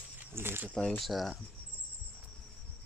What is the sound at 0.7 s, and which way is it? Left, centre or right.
Speech, centre.